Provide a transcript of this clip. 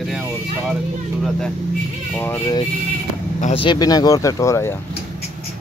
रहे हैं और सारे खूबसूरत है। और हसीब बिना गौर ते टोर आया।